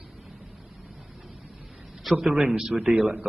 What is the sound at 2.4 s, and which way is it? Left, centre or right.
Speech, centre.